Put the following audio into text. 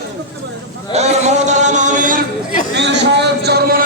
এর মহতারাম আমির পীর সাহেব।